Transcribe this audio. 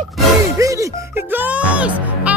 Ini guys.